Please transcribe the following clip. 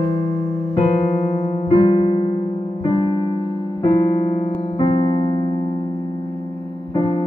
(no speech)